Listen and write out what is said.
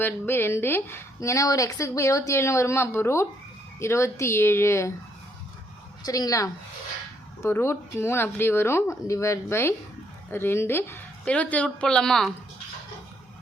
By 2. இங்கே என்ன ஒரு எக்ஸுக்கு போய் 27 வருமா? அப்போ ரூட் 27. சரிங்களா? இப்போ ரூட் 3 அப்படி வரும், டிவைட் பை 2. இப்போ 27 ரூட் போடலாமா?